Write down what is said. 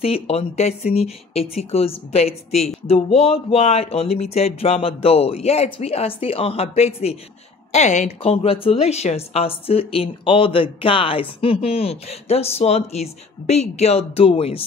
Still on Destiny Etiko's birthday, the worldwide unlimited drama doll. Yet we are still on her birthday. And congratulations are still in all the guys. This one is big girl doings.